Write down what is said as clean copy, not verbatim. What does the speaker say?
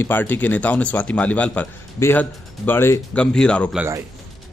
Party के नेताओं ने स्वाति मालीवाल पर बेहद बड़े गंभीर आरोप लगाए।